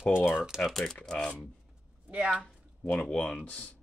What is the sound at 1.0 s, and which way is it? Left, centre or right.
Speech, centre.